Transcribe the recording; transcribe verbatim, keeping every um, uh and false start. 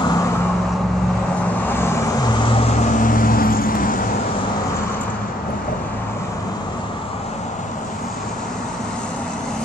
(no speech)